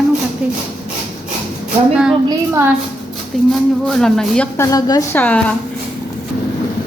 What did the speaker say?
Ano kasi? Daming problema. Tingnan niyo, wala, naiyak talaga siya.